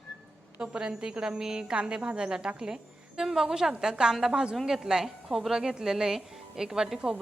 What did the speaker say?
तोपर्यंत इकडं मी कांदे भाजायला टाकले. तुम्ही बघू शकता कांदा भाजून घेतलाय, खोबरं घेतलेलं आहे, एक वाटी खोबरं.